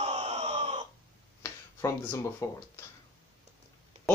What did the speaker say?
From December 4th.